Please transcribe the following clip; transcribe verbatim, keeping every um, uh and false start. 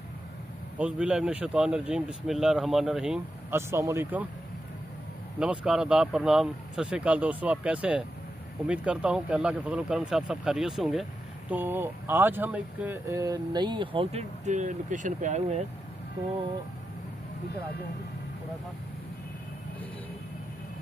औज़ुबिल्लाहि, बिस्मिल्लाहिर्रहमानिर्रहीम। अस्सलाम वालेकुम, नमस्कार, आदाब, प्रणाम, सत श्री अकाल। दोस्तों, आप कैसे हैं? उम्मीद करता हूँ कि अल्लाह के फजल करम से आप सब खैरियत से होंगे। तो आज हम एक नई हॉन्टेड लोकेशन पे आए हुए हैं। तो इधर आ जाएंगे थोड़ा सा।